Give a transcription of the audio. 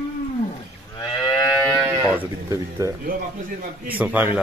Hozir bitta-bitta ism familiya.